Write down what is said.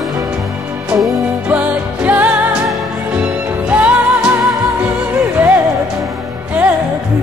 Oh, but just forever, every.